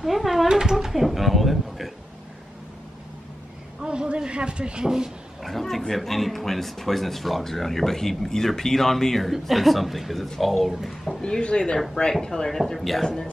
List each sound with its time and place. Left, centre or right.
0.0 s speech: centre
3.8 s a man's voice: centre
5.4 s speech: centre
11.1 s speech: centre